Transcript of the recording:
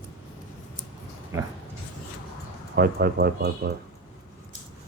นะ ถอยถอยถอยถอยถอย